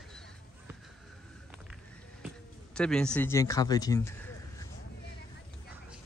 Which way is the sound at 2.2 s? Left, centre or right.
Centre.